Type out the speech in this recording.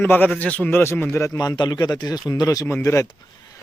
भागात अतिशय सुंदर असे मंदिर आहेत, माण तालुक्यात अतिशय सुंदर असे मंदिर आहेत.